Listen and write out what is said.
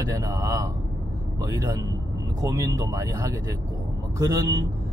되나 뭐 이런 고민도 많이 하게 됐고, 뭐 그런.